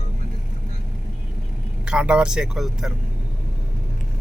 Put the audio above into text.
మంది. కాంట్రవర్సీ ఎక్కువ చూస్తారు.